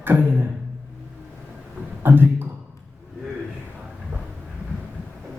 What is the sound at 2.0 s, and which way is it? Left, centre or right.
Speech, right.